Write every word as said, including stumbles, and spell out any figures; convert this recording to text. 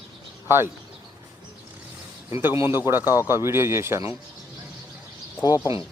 Hi, ఇంతకు ముందు కూడా ఒక వీడియో చేశాను. కోపం.